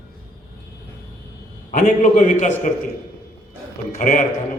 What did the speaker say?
अनेक लोक विकास करतील, पण खऱ्या अर्थानं.